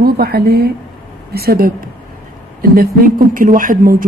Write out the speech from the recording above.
عليه لسبب إن اثنينكم كل واحد موجود.